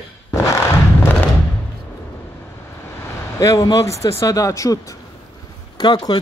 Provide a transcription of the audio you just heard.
Evo, mogli ste sada čut kako je.